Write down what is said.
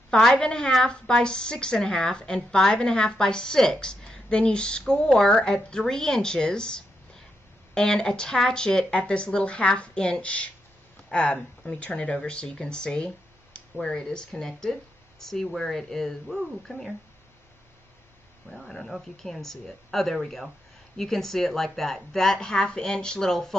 5.5 by 6.5 and 5.5 by 6. Then you score at 3 inches and attach it at this little half inch. Let me turn it over so you can see where it is connected. See where it is. Woo, come here. Well, I don't know if you can see it. Oh, there we go. You can see it like that. That half inch little